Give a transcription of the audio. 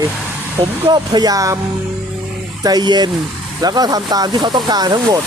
ผมก็พยายาม ใจเย็น แล้วก็ทำตามที่เขาต้องการทั้งหมด